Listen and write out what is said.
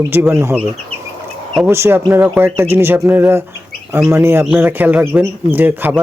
জীবাণু হবে। অবশ্যই আপনারা কয়েকটা জিনিস আপনারা খেয়াল রাখবেন যে খাবার।